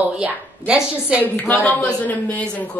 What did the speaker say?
yeah, let's just say we got My mom was an amazing cook.